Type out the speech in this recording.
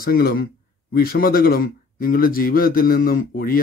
വിഷമതകളും നിങ്ങളുടെ ജീവിതത്തിൽ നിന്നും ഒഴിയാൻ.